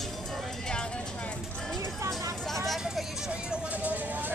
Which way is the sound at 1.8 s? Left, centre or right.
Right.